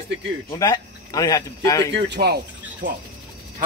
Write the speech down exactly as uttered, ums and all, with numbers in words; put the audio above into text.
The gooch. One bet? I don't even have to. I don't even, Get the gooch. Twelve. Twelve.